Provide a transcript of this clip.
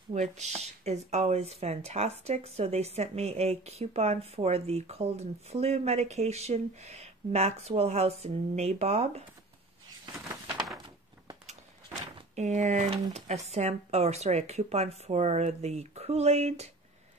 Which is always fantastic. So they sent me a coupon for the cold and flu medication, Maxwell House and Nabob. And a coupon for the Kool-Aid.